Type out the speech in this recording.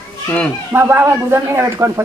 మా బావ భుజం మీద పెట్టుకొని.